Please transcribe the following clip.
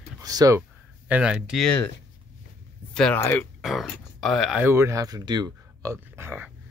So, an idea that I would have to do.